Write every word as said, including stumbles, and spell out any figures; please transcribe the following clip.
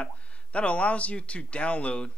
That allows you to download.